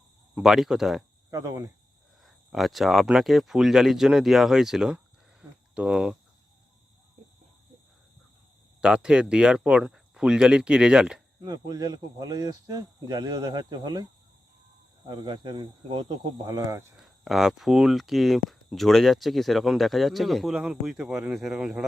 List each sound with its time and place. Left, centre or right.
0.3 s speech: centre
1.3 s cricket: right
2.2 s speech: centre
8.8 s speech: centre
11.3 s speech: right
16.5 s speech: right
17.0 s speech: centre